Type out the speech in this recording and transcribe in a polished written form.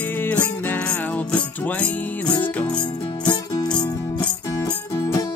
Now that Dwayne is gone.